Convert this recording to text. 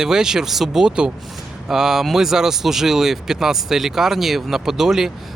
Вечір в суботу. Ми зараз служили в 15-й лікарні на Подолі.